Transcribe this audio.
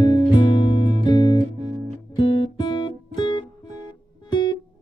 (no speech)